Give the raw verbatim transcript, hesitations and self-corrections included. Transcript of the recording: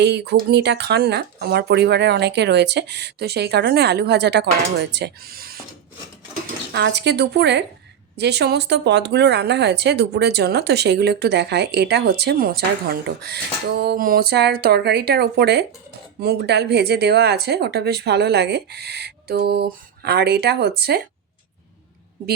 এই ঘুগনিটা খান না, আমার পরিবারের অনেকে রয়েছে, তো সেই কারণে আলু ভাজাটা করা হয়েছে। আজকে দুপুরের যে সমস্ত পদগুলো রান্না হয়েছে দুপুরের জন্য, তো সেগুলো একটু দেখায়। এটা হচ্ছে মোচার ঘন্ট। তো মোচার তরকারিটার ওপরে মুগ ডাল ভেজে দেওয়া আছে, ওটা বেশ ভালো লাগে। তো আর এটা হচ্ছে।